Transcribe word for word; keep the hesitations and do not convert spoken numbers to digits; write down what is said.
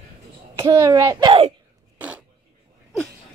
Killer Red.